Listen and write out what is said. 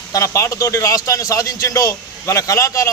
తన పాటతోటి రాష్ట్రాన్ని సాధించిండో వాళ్ళ కళాకారులు.